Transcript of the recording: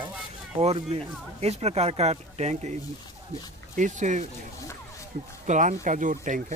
और इस प्रकार का टैंक, इस प्लान का जो टैंक है।